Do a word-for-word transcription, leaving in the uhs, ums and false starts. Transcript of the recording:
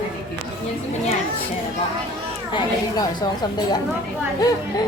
ยังสิเป็นใหญ่แค่บ่ ให้ไปอีกหน่อยสองสามเดือน.